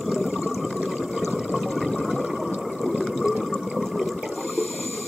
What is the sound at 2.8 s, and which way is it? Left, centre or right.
Water, centre.